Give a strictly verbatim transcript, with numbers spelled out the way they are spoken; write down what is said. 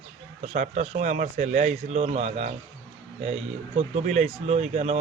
তো সাতটার সময় আমার ছেলে আইছিল নোয়াগাং, এই পদ্মবিল আইছিল এখানে।